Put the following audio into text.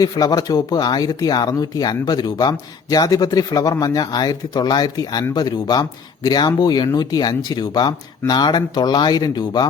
Flower ചുവപ്പ് 1650 രൂപ. ജാതിപത്രി flower മഞ്ഞ 1950 രൂപ. ഗ്രാമ്പു 805 രൂപ. നാടൻ 900 രൂപ.